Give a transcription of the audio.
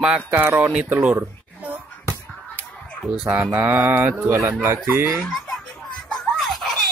Makaroni telur. Tuh sana jualan lagi.